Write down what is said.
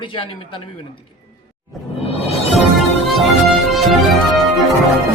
या निमित्ताने मी विनंती केली.